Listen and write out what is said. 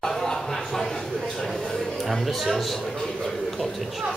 And this is cottage.